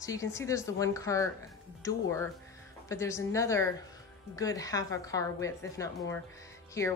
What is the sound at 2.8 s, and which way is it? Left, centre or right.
Speech, centre.